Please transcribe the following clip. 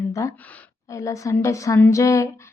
ಎಲ್ಲ ಸಂಡೇ ಸಂಜೆ.